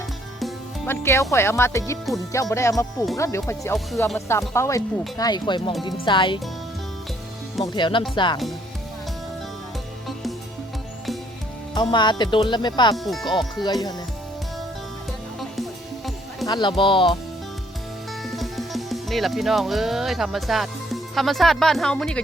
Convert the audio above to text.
มันแก้วข่อยเอามาแต่ญี่ปุ่น เจ้าบ่ได้เอามาปลูกนะ เดี๋ยวข่อยสิเอาเครือมาซำป้าไว้ปลูกให้ข่อยหม่องดินทราย หม่องแถวน้ำสาง เอามาแต่โดนแล้วแม่ป้าปลูกก็ออกเครืออยู่หั่นน่ะ หั่นละบ่ นี่ล่ะพี่น้องเอ้ย ธรรมชาติ ธรรมชาติบ้านเฮามื้อนี้ก็